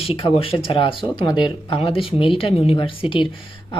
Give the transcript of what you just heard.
শিক্ষাবর্ষে যারা আছো, তোমাদের বাংলাদেশ মেরিটাইম ইউনিভার্সিটির।